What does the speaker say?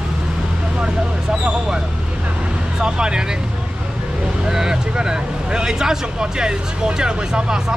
300好啊，300尔呢。来来来，这个来，下早上大只的五只就卖300，300。